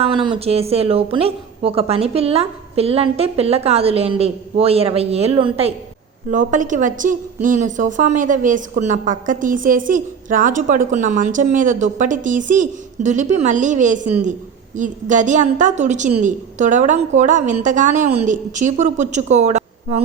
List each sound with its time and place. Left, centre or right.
0.0 s a woman's voice: right